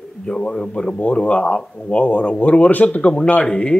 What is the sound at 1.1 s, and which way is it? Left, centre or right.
A man's voice, left.